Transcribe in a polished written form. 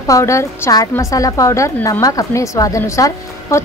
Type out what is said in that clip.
Powder, chaat masala powder, नमक अपने स्वाद अनुसार और।